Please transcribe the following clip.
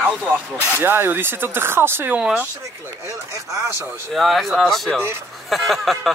Auto achter ons. Ja joh, die zit ook de gassen, jongen. Verschrikkelijk. Heel, echt ASO's. Ja, echt ASO. Dicht.